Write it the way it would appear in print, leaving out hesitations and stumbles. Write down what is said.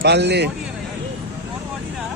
बाल्ने।